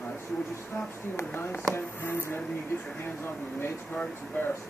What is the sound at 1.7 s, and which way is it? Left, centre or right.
Speech, left.